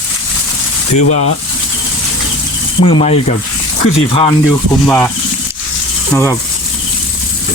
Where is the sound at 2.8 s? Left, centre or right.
Centre.